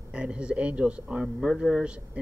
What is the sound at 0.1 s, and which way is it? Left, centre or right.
Speech, centre.